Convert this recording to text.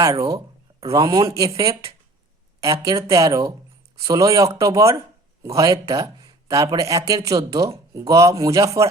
12 Raman effect, 1-এর 13 16ই October ঘয়েরটা, তারপরে 1-এর 14 গ মুজাফর।